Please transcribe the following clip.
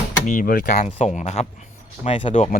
มีบริการส่งนะครับ ไม่สะดวกมา